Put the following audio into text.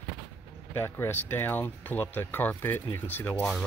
Backrest down, pull up the carpet, and you can see the water.